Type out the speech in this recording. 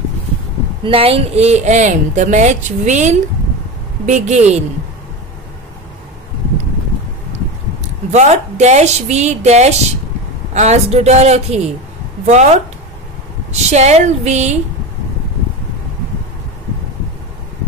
9 a.m. The match will begin. What dash we dash, asked Dorothy. What shall we